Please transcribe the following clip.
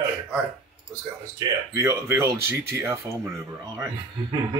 All right, let's go. Let's jam. The old GTFO maneuver. All right.